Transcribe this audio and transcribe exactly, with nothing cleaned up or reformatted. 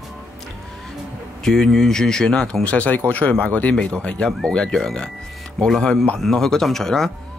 完完全全啊，同細細個出去買嗰啲味道係一模一樣嘅。無論係聞落去嗰陣除啦。